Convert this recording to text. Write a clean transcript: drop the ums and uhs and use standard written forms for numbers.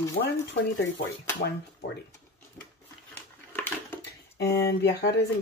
1, 20, 30, 40. 140. And Viajar isn't